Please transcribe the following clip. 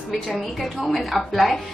Which I make at home and apply.